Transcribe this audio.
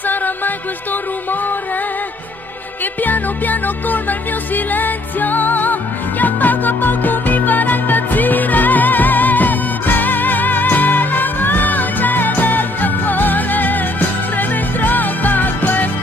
Sarà mai questo rumore che piano piano colma il mio silenzio, che a poco a poco mi farà impazzire? È la voce del mio cuore, preme troppo a questo.